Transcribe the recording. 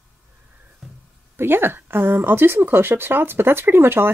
But yeah, I'll do some close-up shots, but that's pretty much all I